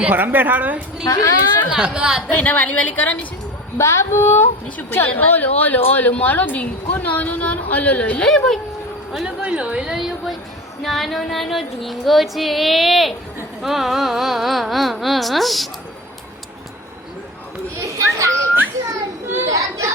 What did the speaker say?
ખોરામ બેઠાડો. એને વાલી વાલી કરો નિશુ. બાબુ. નિશુ. ચલ, ઓલો ઓલો ઓલો મારો દીકો નાનો નાનો. ઓલો લઈ લઈએ ભાઈ, ઓલો ભાઈ લઈ લઈએ ભાઈ, નાનો નાનો ઢીંગો છે. હા હા હા હા હા.